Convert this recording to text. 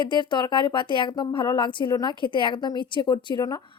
এদের তরকারি পাতি একদম ভালো লাগছিল না, খেতে একদম ইচ্ছে করছিল না।